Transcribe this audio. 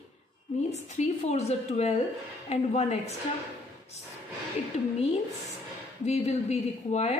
means 3 4s are 12 and 1 extra. It means we will be required.